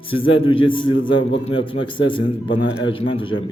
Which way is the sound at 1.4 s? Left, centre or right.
Left.